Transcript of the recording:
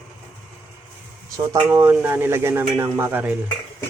Sotanghon na nilagyan namin ng mackerel.